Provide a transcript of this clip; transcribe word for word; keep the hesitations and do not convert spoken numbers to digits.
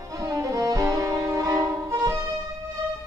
(no speech)